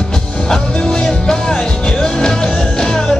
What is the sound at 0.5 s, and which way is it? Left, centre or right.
Music, centre.